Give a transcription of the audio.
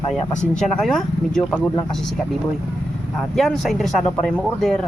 Kaya pasensya na kayo ha, medyo pagod lang kasi si Kabiboy. At yan, sa interesado pa rin mo order,